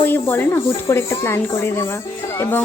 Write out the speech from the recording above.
ওই বলে না, হুট করে একটা প্ল্যান করে নেওয়া এবং।